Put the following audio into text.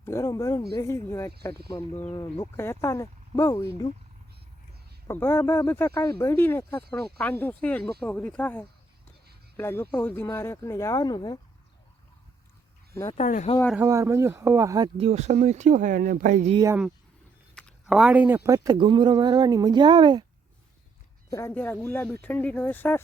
ગરમ બરમ બેસી ગયો આજ ટૂંકમાં ભૂખે હતા ને બહુ ઈડું, પણ બરાબર બધા કાલે ભરી નાખ્યા. થોડું કાંધું છે જ, બપોર સુધી થાય, એટલે આજ બપોર સુધી મારે એકને જવાનું છે. અને અટાણે સવાર સવારમાં જો 7:15 જેવો સમય થયો છે અને ભાઈ જી આમ વાળીને ફરતે ઘુમરો મારવાની મજા આવે, જરા જરા ગુલાબી ઠંડીનો અહેસાસ.